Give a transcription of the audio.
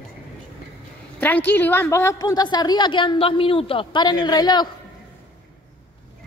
Tranquilo, Iván, vos 2 puntos arriba, quedan 2 minutos. Paren el reloj.